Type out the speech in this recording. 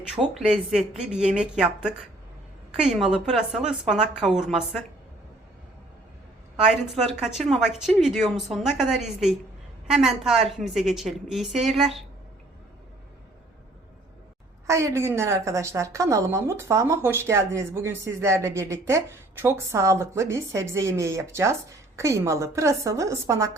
Çok lezzetli bir yemek yaptık. Kıymalı pırasalı ıspanak kavurması. Ayrıntıları kaçırmamak için videomu sonuna kadar izleyin. Hemen tarifimize geçelim. İyi seyirler. Hayırlı günler arkadaşlar. Kanalıma, mutfağıma hoş geldiniz. Bugün sizlerle birlikte çok sağlıklı bir sebze yemeği yapacağız. Kıymalı, pırasalı ıspanak.